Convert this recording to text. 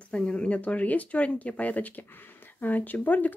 Тут они у меня тоже есть черненькие пайеточки. Чебордик.